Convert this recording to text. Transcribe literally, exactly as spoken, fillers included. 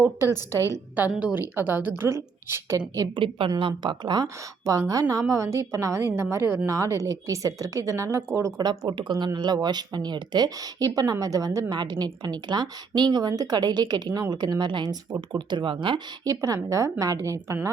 Hotel style tandoori, அதாவது grill chicken எப்படி பண்ணலாம் பார்க்கலாம் வாங்க. நாம் வந்து இப்போ நான் வந்து இந்த மாதிரி ஒரு நாலு லெக் பீஸ் எடுத்துருக்கேன். இதை நல்லா கோடு கோடாக போட்டுக்கோங்க. நல்லா வாஷ் பண்ணி எடுத்து இப்போ நம்ம இதை வந்து மேரினேட் பண்ணிக்கலாம். நீங்கள் வந்து கடையிலே கேட்டிங்கன்னா உங்களுக்கு இந்த மாதிரி லைன்ஸ் போட்டு கொடுத்துருவாங்க. இப்போ நம்ம இதை மேரினேட் பண்ணலாம்.